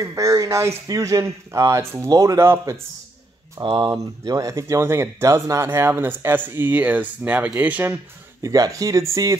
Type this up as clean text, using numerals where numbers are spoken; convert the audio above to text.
Very nice Fusion. It's loaded up. It's I think the only thing it does not have in this SE is navigation. You've got heated seats.